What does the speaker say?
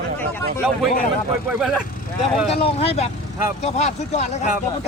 เราคุยกันมันคุยไปแล้ว เดี๋ยวผมจะลงให้แบบ ครับ เจ้าภาพสุดยอดเลยครับเดี๋ยวผม